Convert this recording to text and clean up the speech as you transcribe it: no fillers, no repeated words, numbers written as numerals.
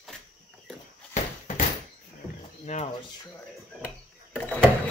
Now let's try it.